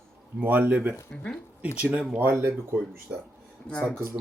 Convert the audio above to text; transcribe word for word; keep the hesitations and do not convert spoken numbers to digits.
Muhallebi. Hı hı. İçine muhallebi koymuşlar. Evet. Sakızlı.